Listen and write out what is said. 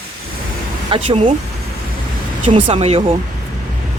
А чому? Чому саме його?